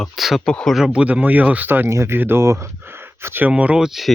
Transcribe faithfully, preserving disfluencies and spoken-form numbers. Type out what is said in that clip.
Це, похоже, буде моє останнє відео в цьому році.